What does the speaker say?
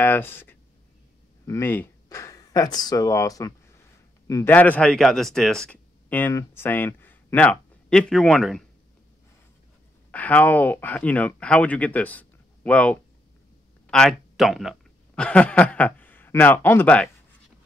Ask me. That's so awesome. And that is how you got this disc. Insane. Now, if you're wondering how would you get this? Well, I don't know. Now, on the back,